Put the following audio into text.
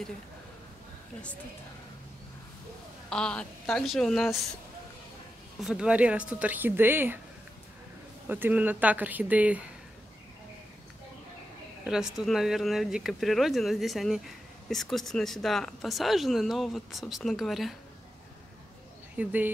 Растут. А также у нас во дворе растут орхидеи. Вот именно так орхидеи растут, наверное, в дикой природе, но здесь они искусственно сюда посажены, но вот, собственно говоря, орхидеи.